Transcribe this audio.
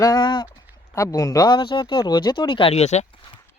આ ભૂંડો આવે છે કે રોજે તોડી કાઢ્યું હશે?